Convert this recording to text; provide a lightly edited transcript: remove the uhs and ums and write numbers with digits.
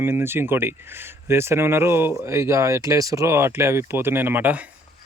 మీద నుంచి ఇంకోటి వేస్తూనే ఉన్నారు. ఇక ఎట్లా వేస్తారో అట్లే అవి పోతున్నాయి అన్నమాట.